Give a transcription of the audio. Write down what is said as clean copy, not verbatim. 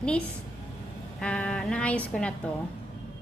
Least, naayos ko na to.